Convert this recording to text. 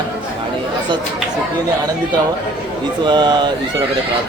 आणि असंच सुखी आणि आनंदित राहावं हीच ईश्वराकडे प्रार्थना.